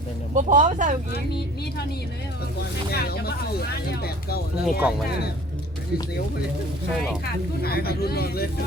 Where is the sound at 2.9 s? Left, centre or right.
Left.